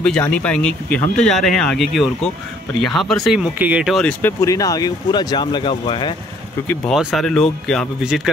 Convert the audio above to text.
भी जा नहीं पाएंगे क्योंकि हम तो जा रहे हैं आगे की ओर को, पर यहाँ पर से ही मुख्य गेट है और इस पर पूरी ना आगे को पूरा जाम लगा हुआ है क्योंकि बहुत सारे लोग यहाँ पे विजिट कर।